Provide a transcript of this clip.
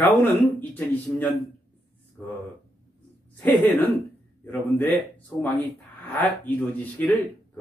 다가오는 2020년 새해는 여러분들의 소망이 다 이루어지시기를.